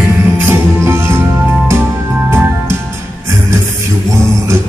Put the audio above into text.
For you. And if you wanna.